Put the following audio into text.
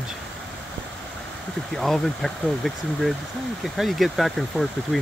Look at the Alvin Peckville Dixon Bridge. It's how you get back and forth between